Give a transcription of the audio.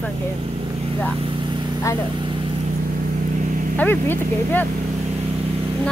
Fun game. Yeah, I know. Have you beat the game yet?